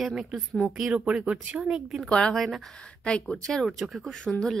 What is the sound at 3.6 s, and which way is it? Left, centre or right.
Speech, centre.